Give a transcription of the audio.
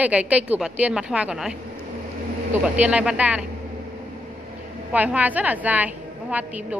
Đây cái cây cửu bảo tiên, mặt hoa của nó này. Cửu bảo tiên Lavanda này. Quài hoa rất là dài và hoa tím đốm.